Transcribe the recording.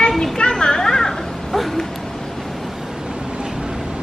哎，你干嘛啦？